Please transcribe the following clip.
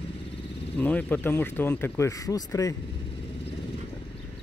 Ну и потому, что он такой шустрый.